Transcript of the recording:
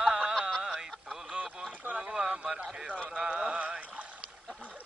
তোলো বন্ধু আমার কেহ নাই।